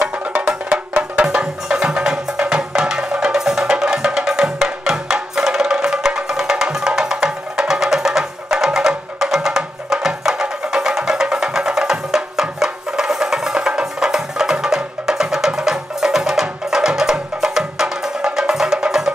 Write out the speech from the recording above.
(no speech)